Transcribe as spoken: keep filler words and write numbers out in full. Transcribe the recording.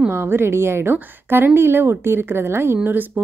மாவு ரெடி ஆகிடும். கரண்டியில் ஒட்டி இருக்கிறதெல்லாம் இன்னொரு ஸ்பூன்.